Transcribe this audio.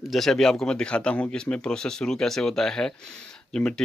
जैसे अभी आपको मैं दिखाता हूँ कि इसमें प्रोसेस शुरू कैसे होता है। जो मिट्टी।